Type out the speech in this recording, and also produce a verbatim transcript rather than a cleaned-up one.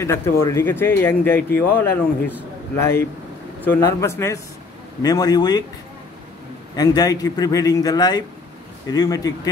ডাক্তারবাবু লিখেছে anxiety all along his life, so nervousness, memory weak, anxiety prevailing the life, rheumatic.